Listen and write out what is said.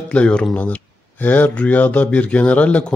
Yorumlanır. Eğer rüyada bir generalle.